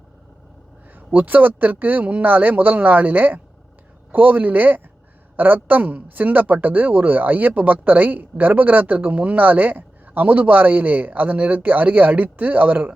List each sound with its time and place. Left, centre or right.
0.9 s a woman's voice: right